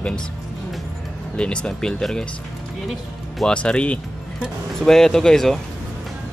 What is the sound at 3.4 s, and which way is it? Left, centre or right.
Speech, centre.